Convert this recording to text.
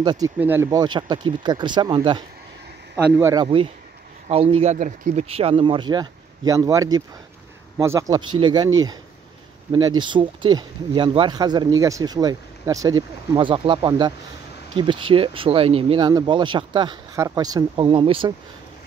Тик мин әле балачакта кибеткә керсәм, анда Әнвәр абый, ә ул нигәдер кибетче аны марҗа январь дип мазаклап сөйләгән ни. Менә ди суык ди, январь хәзер, нигә син шулай нәрсә дип мазаклап анда кибетче шулай ни. Мин аны балачакта һәркайсын аңламыйсың.